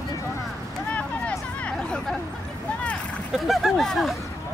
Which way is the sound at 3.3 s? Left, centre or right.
Centre.